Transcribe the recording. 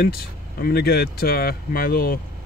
I'm gonna get my little